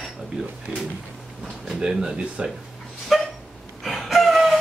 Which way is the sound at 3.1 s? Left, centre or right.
Centre.